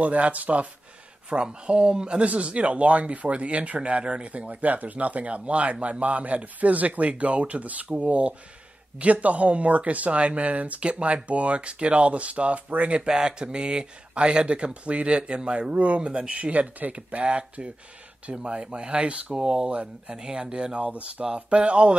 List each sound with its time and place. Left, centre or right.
0.0 s speech: right
1.3 s speech: right
13.0 s speech: right
19.3 s speech: centre